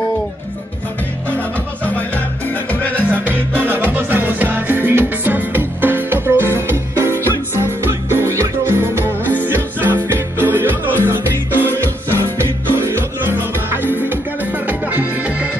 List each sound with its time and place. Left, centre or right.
2.4 s music: left
3.1 s music: right